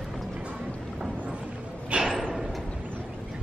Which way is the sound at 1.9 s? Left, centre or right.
Right.